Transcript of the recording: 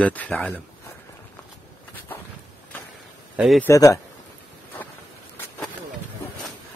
في العالم. هي.